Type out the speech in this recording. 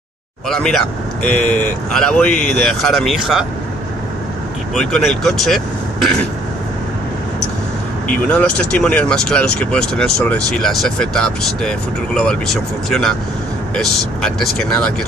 Hola, mira, ahora voy a dejar a mi hija y voy con el coche. Y uno de los testimonios más claros que puedes tener sobre si las FTAPs de Future Global Vision funciona es, antes que nada, que